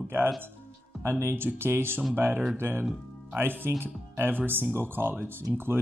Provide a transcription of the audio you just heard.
Get an education better than, I think, every single college, including.